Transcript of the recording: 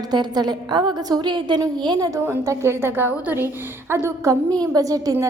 ಮಾಡ್ತಾ ಇರ್ತಾಳೆ. ಆವಾಗ ಸೂರ್ಯ ಇದ್ದನು ಏನದು ಅಂತ ಕೇಳಿದಾಗ, ಹೌದು ರೀ, ಅದು ಕಮ್ಮಿ ಬಜೆಟಿಂದ.